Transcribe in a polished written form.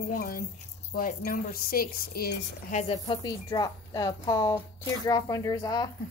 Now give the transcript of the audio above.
1, but number 6 has a puppy drop paw teardrop under his eye.